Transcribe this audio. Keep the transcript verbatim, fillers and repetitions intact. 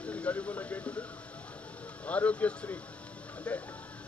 గరీబుల గేటులు, ఆరోగ్యశ్రీ అంటే.